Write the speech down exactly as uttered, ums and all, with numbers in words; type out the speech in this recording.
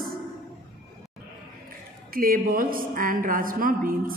Clay balls and rajma beans.